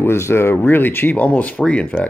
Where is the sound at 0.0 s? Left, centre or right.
Left.